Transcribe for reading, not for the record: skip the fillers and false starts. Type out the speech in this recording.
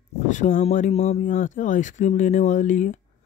सो हमारी माँ भी यहाँ से आइसक्रीम लेने वाली है।